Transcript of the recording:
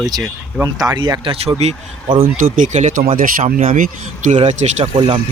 হয়েছে এবং তারই একটা ছবি পরন্ত বিকেলে তোমাদের সামনে আমি তুলে ধরার চেষ্টা করলাম।